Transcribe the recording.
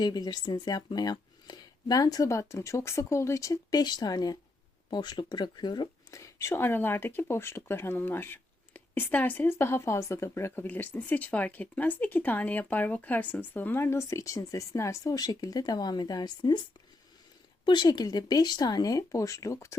Başlayabilirsiniz yapmaya. Ben tığ battım çok sık olduğu için 5 tane boşluk bırakıyorum. Şu aralardaki boşluklar hanımlar. İsterseniz daha fazla da bırakabilirsiniz. Hiç fark etmez. 2 tane yapar bakarsınız hanımlar, nasıl içinize sinerse o şekilde devam edersiniz. Bu şekilde 5 tane boşluk.